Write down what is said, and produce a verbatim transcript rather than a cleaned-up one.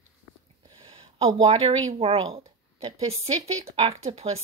A Watery World. The Pacific octopus.